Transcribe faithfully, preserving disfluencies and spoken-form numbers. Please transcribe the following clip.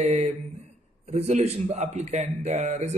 um, resolution applicant, the